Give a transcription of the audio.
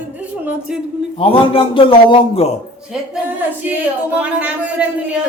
সোনার চেনগুলি। আমার নাম তো লবঙ্গ। সে তো বলছি, তোমার নাম করে তুমি।